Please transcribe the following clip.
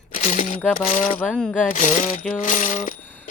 Tunga ಭವಭಂಗ ಜೋ ಜೋ.